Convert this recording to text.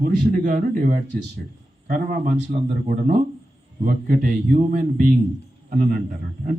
పురుషునిగాను divide చేశాడు. కానీ మా మనుషులందరూ కూడాను ఒక్కటే, హ్యూమన్ బీయింగ్ అని అంటారు. అంటే.